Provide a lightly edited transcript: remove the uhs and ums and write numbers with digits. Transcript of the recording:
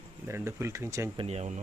இந்த ரெண்டு ஃபில்டரையும் சேஞ்ச் பண்ணி ஆகணும்.